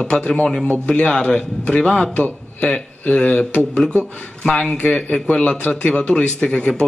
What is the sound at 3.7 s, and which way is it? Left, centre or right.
A man's voice, centre.